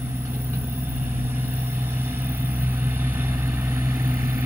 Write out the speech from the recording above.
(no speech)